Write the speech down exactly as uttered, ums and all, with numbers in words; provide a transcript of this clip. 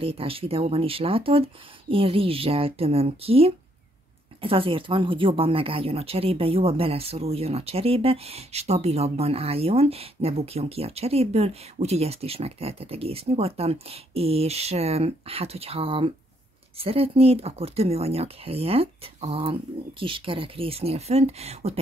Állítás videóban is látod, én rizssel tömöm ki. Ez azért van, hogy jobban megálljon a cserében, jobban beleszoruljon a cserébe, stabilabban álljon, ne bukjon ki a cseréből, úgyhogy ezt is megteheted egész nyugodtan, és hát hogyha szeretnéd, akkor tömőanyag helyett a kis kerek résznél fönt, ott.